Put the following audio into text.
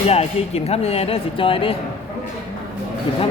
ยายที่กินข้ามยังไงได้อสิจอยดิ กินข้าม